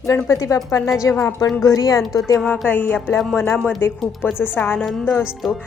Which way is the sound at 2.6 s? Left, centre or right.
Left.